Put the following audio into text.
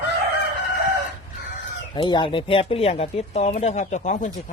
ใครอยากได้แพะไปเลี้ยงก็ติดต่อมาเด้อครับ เจ้าของเพิ่นสิ